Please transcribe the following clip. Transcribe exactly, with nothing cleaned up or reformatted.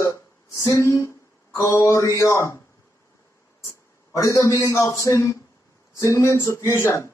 Synchorion. What is the meaning of syn? Syn means fusion.